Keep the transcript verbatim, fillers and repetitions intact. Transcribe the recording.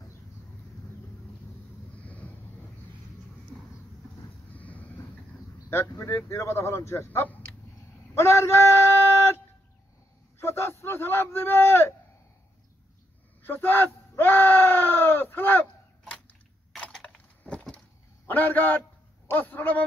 এক মিনিট নীরবতা পালন শেষ। Up honour guard সশস্ত্র সালাম দিবে, সশস্ত্র সালাম। অনার গার্ড অস্ত্র।